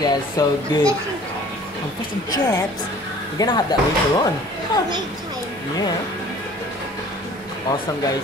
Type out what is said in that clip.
That's so good. And fish and chips. We're gonna have that later on. Oh, night time. Yeah. Awesome, guys.